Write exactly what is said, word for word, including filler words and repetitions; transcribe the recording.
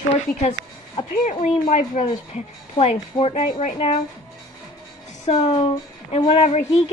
Short because apparently my brother's p- playing Fortnite right now. So, and whenever he